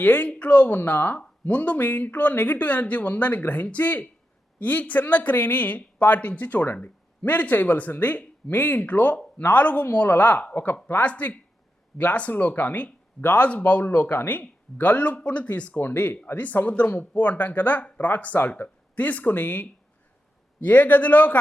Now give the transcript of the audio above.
ఏ ఇంట్లో ఉన్నా ముందు మీ ఇంట్లో నెగిటివ్ ఎనర్జీ ఉందని గ్రహించి ఈ చిన్న క్రియని పాటించి చూడండి. మీరు చేయవలసింది, మీ ఇంట్లో 4 మూలల ఒక ప్లాస్టిక్ గ్లాసుల్లో కానీ గాజు బౌల్లో కానీ గల్లుప్పును తీసుకోండి. అది సముద్రం ఉప్పు అంటాం కదా, రాక్ సాల్ట్. తీసుకుని ఏ గదిలో